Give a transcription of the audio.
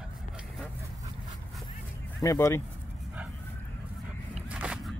Come here, buddy.